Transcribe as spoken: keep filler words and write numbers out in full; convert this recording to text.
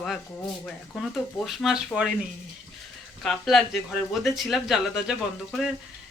বাবা গো, এখনো তো পৌষ মাস পড়েনি, কাপ লাগছে। ঘরের মধ্যে ছিলাম, জানলা দরজা বন্ধ করে।